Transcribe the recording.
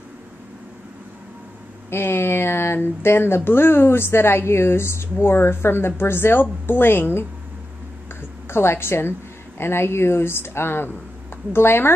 And then the blues that I used were from the Brazil Bling collection, and I used Glamour.